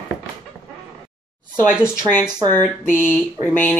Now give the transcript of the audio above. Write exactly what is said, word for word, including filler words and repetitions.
So I just transferred the remaining